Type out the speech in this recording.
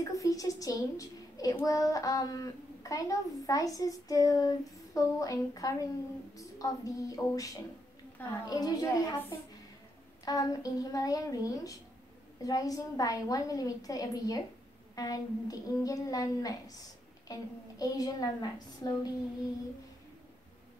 Physical features change, it will kind of rises the flow and currents of the ocean. It usually happen in Himalayan range, rising by 1 millimeter every year, and the Indian landmass and Asian landmass slowly.